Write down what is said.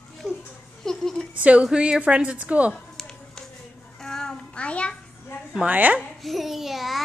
So who are your friends at school? Maya. Maya? Yeah.